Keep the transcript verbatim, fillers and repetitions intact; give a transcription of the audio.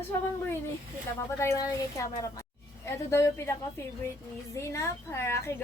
Mas mabang ini. Wait lang, papatay mo na yung camera. Ito daw yung pinaka-favorite ni Zeinab para kay.